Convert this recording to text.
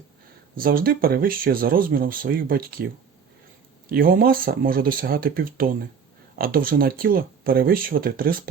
Завжди перевищує за розміром своїх батьків. Його маса може досягати півтони, а довжина тіла перевищувати 3,5.